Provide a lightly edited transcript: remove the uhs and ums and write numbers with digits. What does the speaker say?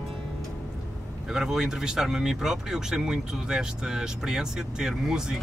Agora vou entrevistar-me a mim próprio. Eu gostei muito desta experiência de ter música.